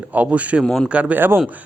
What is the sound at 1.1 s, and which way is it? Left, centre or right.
Speech, right.